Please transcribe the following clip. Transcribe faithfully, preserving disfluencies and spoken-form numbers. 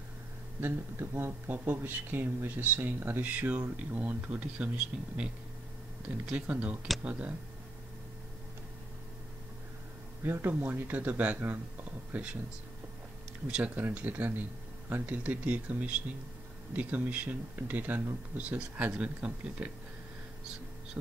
Then the pop-up which came, which is saying, are you sure you want to decommissioning make? Then click on the OK for that. We have to monitor the background operations which are currently running until the decommissioning decommission data node process has been completed. So, so